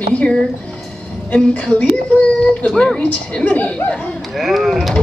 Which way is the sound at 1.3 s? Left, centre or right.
Left.